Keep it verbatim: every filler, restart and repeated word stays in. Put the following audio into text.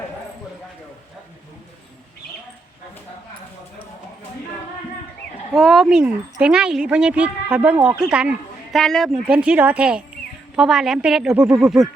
โอ้มิ่งเป็นไงอีหลีพ่อใหญ่พริกข่อยเบิ่งออกคือกันแต่เริ่มนี่เป็นที่ดอแท้เพราะว่าแหลมเป็นเอ็ดเออพุ่นพุ่นพุ่นพุ่น